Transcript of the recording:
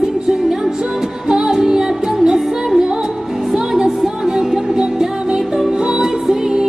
閃進眼中，可以也跟我相擁，所有所有感覺也未當開始。